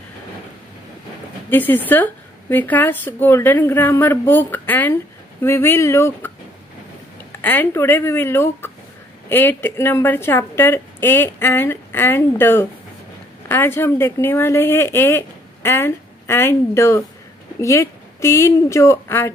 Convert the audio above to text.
This is the Vikas Golden Grammar book and today we will look 8 number chapter A, An and the. आज हम देखने वाले हैं A, N and the. ये तीन जो।